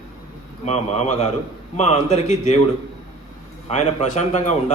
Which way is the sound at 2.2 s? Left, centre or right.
Centre.